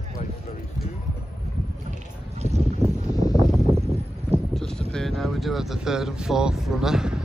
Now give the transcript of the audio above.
Just up here now we do have the third and fourth runner.